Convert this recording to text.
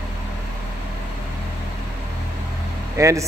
And to